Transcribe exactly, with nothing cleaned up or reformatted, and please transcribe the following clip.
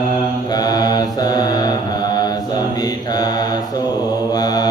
กาสาหาสมิทาโสวา